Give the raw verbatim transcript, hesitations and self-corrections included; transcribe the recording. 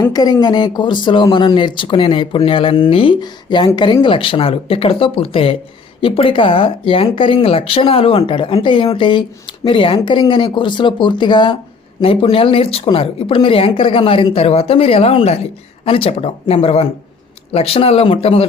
Anchoring అనే కోర్సులో మనం నేర్చుకునే నైపుణ్యాలన్నీ యాంకరింగ్ లక్షణాలు ఇక్కడతో పూర్తయ్యాయి. ఇప్పుడు ఇక యాంకరింగ్ లక్షణాలు అంటాడు. అంటే ఏమిటి? మీరు యాంకరింగ్ అనే కోర్సులో పూర్తిగా నైపుణ్యాలు నేర్చుకున్నారు. ఇప్పుడు మీరు యాంకర్గా మారిన తర్వాత మీరు ఎలా ఉండాలి అని చెప్పడం. నెంబర్ వన్ లక్షణాల్లో మొట్టమొదటి.